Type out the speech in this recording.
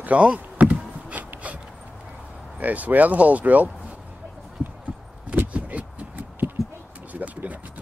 Cone. Okay, so we have the holes drilled. See that screwed in there.